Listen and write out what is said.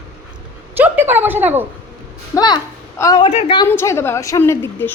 চুপটি করে বসে থাকো বাবা। ওটার গা মুছাই দেবা সামনের দিক দিয়ে।